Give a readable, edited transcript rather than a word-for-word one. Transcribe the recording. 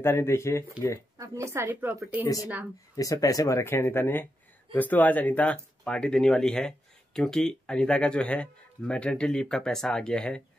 अनीता ने देखिए ये अपनी सारी प्रॉपर्टी इनके नाम, इसमें पैसे भर रखे हैं अनीता ने। दोस्तों आज अनीता पार्टी देने वाली है क्योंकि अनीता का जो है मैटरनिटी लीव का पैसा आ गया है।